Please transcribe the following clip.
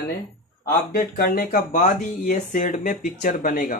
Update करने का बाद ही ये शेड में पिक्चर बनेगा।